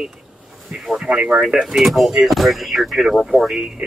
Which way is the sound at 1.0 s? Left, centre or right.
Centre.